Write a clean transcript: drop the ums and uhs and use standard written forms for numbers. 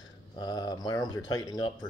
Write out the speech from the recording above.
My arms are tightening up for